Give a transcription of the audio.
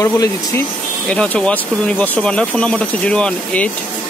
বলে দিচ্ছি, এটা হচ্ছে ওয়াজকুরুনি বস্ত্র ভান্ডার। ফোন নাম্বারটা হচ্ছে 018।